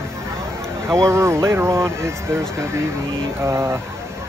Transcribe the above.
However, later on, there's going to be the